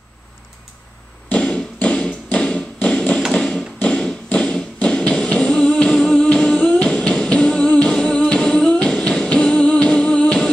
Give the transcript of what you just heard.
(no speech)